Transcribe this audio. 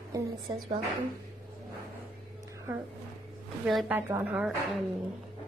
And it says welcome. Heart. Really bad drawn heart.